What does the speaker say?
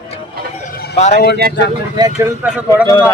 12 volt. Natural कसं थोडं.